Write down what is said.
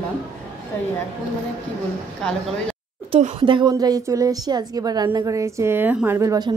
তাই এখন মানে কি বলবো, কালো কালোই। তো দেখো বন্ধুরা, এই চলে এসেছি আজকে এবার রান্না করে এসে মার্বেল বাসন।